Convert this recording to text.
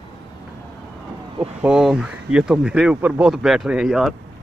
ओहो, ये तो मेरे ऊपर बहुत बैठ रहे हैं यार।